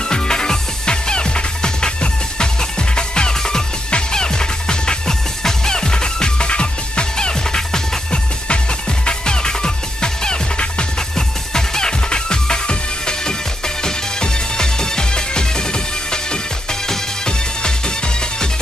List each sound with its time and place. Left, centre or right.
0.1 s music: centre